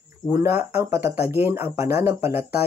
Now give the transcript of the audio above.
Una, ang patatagin ang pananampalataya.